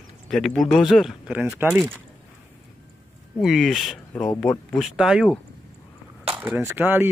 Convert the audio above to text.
Jadi bulldozer, keren sekali. Wih, robot bus tayo. Keren sekali.